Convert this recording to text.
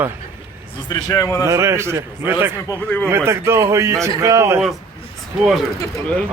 Зустрічаємо нашу Нарешті. квіточку. Зараз ми подивимось. Ми так довго її чекали. На кого схоже.